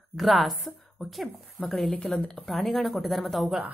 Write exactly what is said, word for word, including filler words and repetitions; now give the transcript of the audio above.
Grass. Okay ಮಕ್ಕಳು, ಇಲ್ಲಿ ಕೆಲವೊಂದು ಪ್ರಾಣಿಗಳನ್ನ ಕೊಟ್ಟಿದ್ದಾರೆ ಮತ್ತು ಅವುಗಳ.